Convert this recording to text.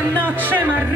Noche.